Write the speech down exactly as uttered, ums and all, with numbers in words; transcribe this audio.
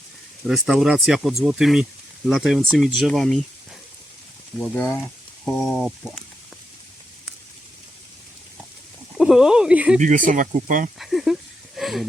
Restauracja pod złotymi latającymi drzewami. Uwaga. Hopa. Wow, Bigosowa kupa.